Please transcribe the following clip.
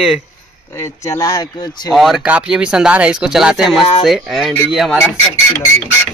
ये चला है कुछ और काफी अभी शानदार है, इसको चलाते हैं मस्त से। एंड ये हमारा।